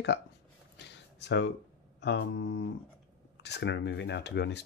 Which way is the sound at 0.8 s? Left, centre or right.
Left.